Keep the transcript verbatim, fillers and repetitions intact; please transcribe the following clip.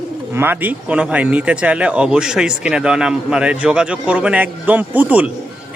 মাদি। কোনো ভাই নিতে চাইলে অবশ্যই স্ক্রিনে দেওয়া নাম্বারে যোগাযোগ করবেন। একদম পুতুল।